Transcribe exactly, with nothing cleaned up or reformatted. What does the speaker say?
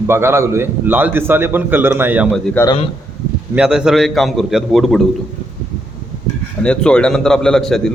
बघा लागलोय, लाल दिसाले पण कलर नाही यामध्ये. कारण मी आता सरळ एक काम करतो, यात बोट बुडवतो आणि हे चोळल्यानंतर आपल्या लक्षात येईल.